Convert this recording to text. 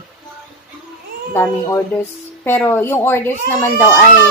Daming orders. Pero yung orders naman daw ay